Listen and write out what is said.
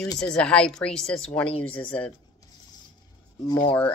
Uses a high priestess, one uses a more